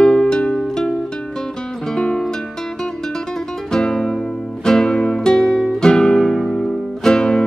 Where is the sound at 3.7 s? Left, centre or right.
Centre.